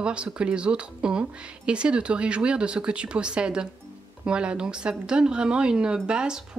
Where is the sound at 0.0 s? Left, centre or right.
Right.